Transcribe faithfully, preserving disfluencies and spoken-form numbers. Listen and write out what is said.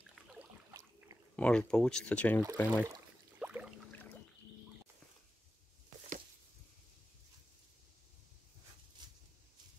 Может, получится что-нибудь поймать.